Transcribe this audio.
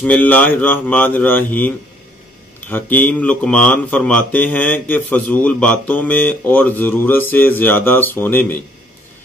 बिस्मिल्लाहिर्रहमानिर्रहीम। हकीम लुकमान फरमाते हैं कि फ़ज़ूल बातों में और ज़रूरत से ज़्यादा सोने में।